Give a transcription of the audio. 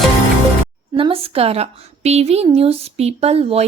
ನಮಸ್ಕಾರ, PV news people voice.